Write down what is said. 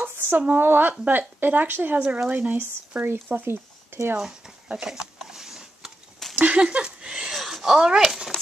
Fluffs them all up, but it actually has a really nice furry fluffy tail. Okay. All right.